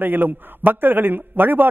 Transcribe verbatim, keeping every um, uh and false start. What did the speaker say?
பக்தர்களின் வழிபாடு.